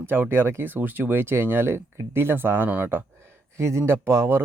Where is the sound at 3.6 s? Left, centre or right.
Right.